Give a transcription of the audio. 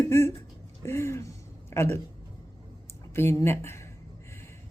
അത് പിന്നെ.